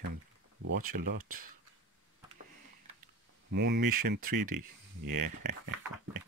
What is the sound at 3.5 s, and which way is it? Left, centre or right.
Speech, right.